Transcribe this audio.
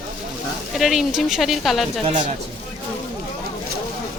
ওটা। এটা রিমঝিম শাড়ির কালার যাচ্ছে। কালার আছে।